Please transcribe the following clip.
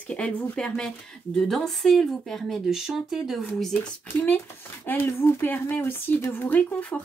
Elle vous permet de danser, elle vous permet de chanter, de vous exprimer. Elle vous permet aussi de vous réconforter.